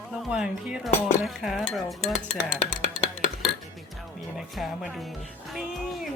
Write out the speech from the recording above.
ระหว่างที่รอนะคะเราก็จะ นี่นะคะมาดู นี่